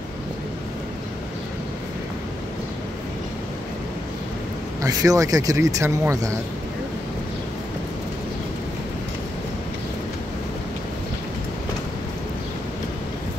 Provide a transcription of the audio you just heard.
I feel like I could eat 10 more of that.